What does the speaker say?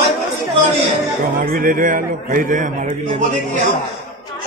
तो हमारा भी ले लो यार, लोग खरीद रहे हैं, हमारा भी ले लो।